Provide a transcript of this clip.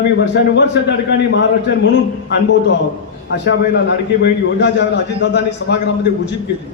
आम्ही वर्षानुवर्ष त्या ठिकाणी महाराष्ट्रीयन म्हणून अनुभवतो आहोत. अशा वेळेला लाडकी बहीण योजना ज्यावेळेला अजितदादांनी सभागृहामध्ये घोषित केली.